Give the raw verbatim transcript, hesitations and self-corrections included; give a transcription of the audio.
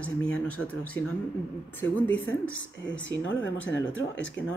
Semilla en nosotros. Si no, según dicen, eh, si no lo vemos en el otro, es que no.